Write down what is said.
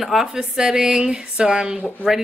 Office setting, so I'm ready.